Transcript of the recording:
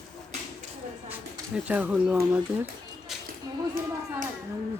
এটা হলো আমাদের।